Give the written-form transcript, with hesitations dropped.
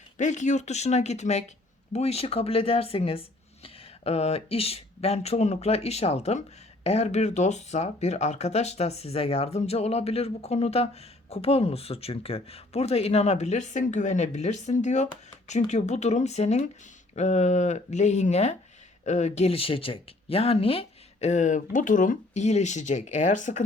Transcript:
Belki yurt dışına gitmek, bu işi kabul ederseniz, iş, ben çoğunlukla iş aldım. Eğer bir dostsa, bir arkadaş da size yardımcı olabilir bu konuda. Kupa onlusu çünkü. Burada inanabilirsin, güvenebilirsin diyor. Çünkü bu durum senin lehine gelişecek. Yani bu durum iyileşecek. Eğer sıkıntı